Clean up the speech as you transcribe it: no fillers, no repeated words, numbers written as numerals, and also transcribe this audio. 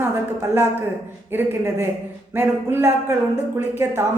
அதற்கு பல்லாக்கு இருக்கின்றது. மேலும் குல்லாக்கள் உண்டு குளிக்க.